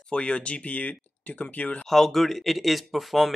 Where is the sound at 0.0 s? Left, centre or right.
Left.